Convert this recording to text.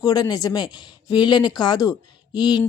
కూడా నిజమే. వీళ్ళని కాదు, ఈ.